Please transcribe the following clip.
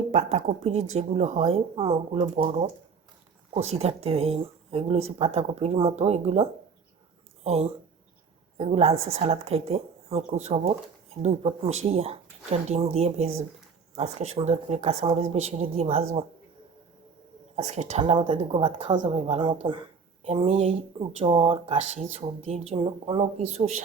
পাতাকপির যেগুলো হয় ওগুলো বড় কচি থাকতে হয়। এগুলো হচ্ছে পাতাকপির মতো। এগুলো আনছে সালাদ খাইতে। আমি কুচাবো দুই পদ মিশিয়ে একটা ডিম দিয়ে ভেজবো। আজকে সুন্দর করে কাঁচামরিচ বেশি করে দিয়ে ভাজবো। আজকে ঠান্ডা মাথায় দুটো ভাত খাওয়া যাবে ভালো মতন। এমনি এই জ্বর, কাশি, সর্দির জন্য কোনো কিছু।